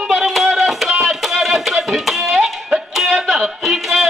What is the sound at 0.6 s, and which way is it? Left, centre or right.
Music, centre.